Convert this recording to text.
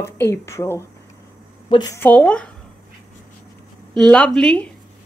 April with four lovely